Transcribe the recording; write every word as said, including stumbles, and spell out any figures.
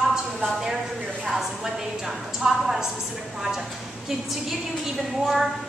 Talk to you about their career paths and what they've done, or talk about a specific project, to give you even more.